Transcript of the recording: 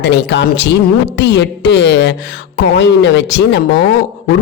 காமிச்சு 108 காயினை வச்சு நம்ம ஒரு